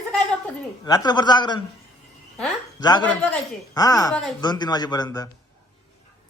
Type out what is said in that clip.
काय बघता तुम्ही? रात्रभर जागरण. हा? जागरण. मोबाईल बघायचे, हा. TV बघायचे. 2-3 वाजेपर्यंत.